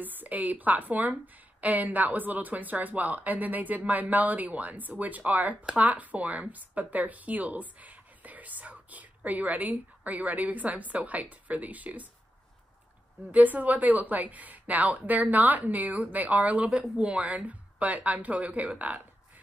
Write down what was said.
A platform, and that was Little Twinstar as well. And then they did My Melody ones, which are platforms, but they're heels, and they're so cute. Are you ready? Are you ready? Because I'm so hyped for these shoes. This is what they look like. Now, they're not new. They are a little bit worn, but I'm totally okay with that.